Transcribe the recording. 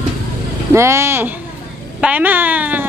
Nè, bye mà.